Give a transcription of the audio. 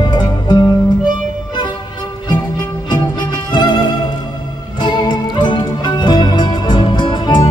(no speech)